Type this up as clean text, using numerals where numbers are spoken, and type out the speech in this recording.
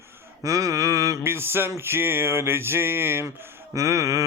Bilsem ki öleceğim.